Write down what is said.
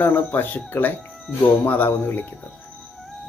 പശുക്കളെ ഗോമാതാവെന്ന് വിളിക്കുന്നത്.